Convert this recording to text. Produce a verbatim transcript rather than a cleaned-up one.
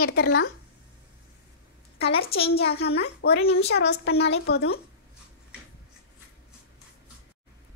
எடுத்துடலாம். Colour change ஆகாமல் ஒரு நிமிஷம் ரோஸ்ட் பண்ணாலே போதும்.